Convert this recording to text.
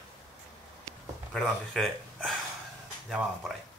Perdón, que es que llamaban por ahí.